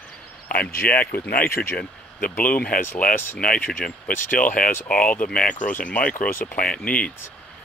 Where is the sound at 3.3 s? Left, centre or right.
Centre.